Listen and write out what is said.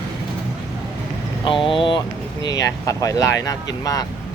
อ๋อ นี่ไง ผัดหอยลายน่ากินมาก